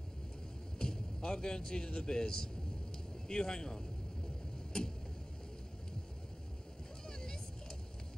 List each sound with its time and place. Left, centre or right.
0.7 s a sound: left
2.0 s speech: left
7.1 s vehicle: left